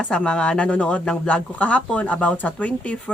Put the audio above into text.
Sa mga nanonood ng vlog ko kahapon about sa 21st